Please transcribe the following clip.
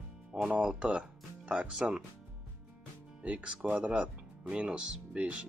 16 taqsim x kvadrat minus 5.